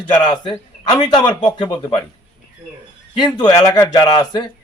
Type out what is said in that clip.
যারা আছে, আমি তো আমার পক্ষে বলতে পারি, কিন্তু এলাকার যারা আছে।